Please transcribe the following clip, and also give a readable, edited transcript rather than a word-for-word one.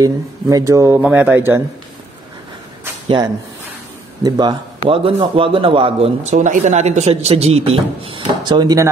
Medyo mamaya tayo dyan. Yan. 'Di ba? Wagon, wagon na wagon. So nakita natin to sa GT. So hindi na